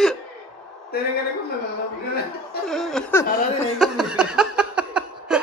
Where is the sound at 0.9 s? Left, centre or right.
Left.